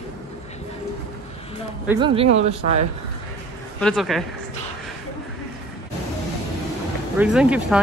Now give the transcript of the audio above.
Rigzin's being a little bit shy, but it's okay. Stop. Rigzin keeps telling